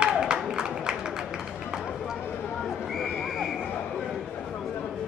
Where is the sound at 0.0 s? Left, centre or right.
Centre.